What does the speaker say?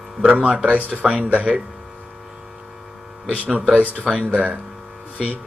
Brahma tries to find the head, Vishnu tries to find the feet.